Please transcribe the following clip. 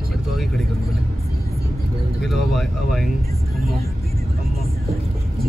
तो आगे खड़ी करूँ पहले। ये लो, अब आएंगे अम्मा अम्मा।